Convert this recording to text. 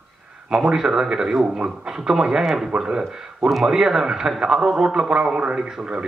மம்முட்டி sir தான் கேட்டார், ஐயோ உங்களுக்கு சுத்தமாக ஏன் இப்படி பண்ணுற, ஒரு மரியாதை வேண்டாம், யாரோ ரோட்டில் போகிறாங்க கூட நடிக்க சொல்கிறேன்.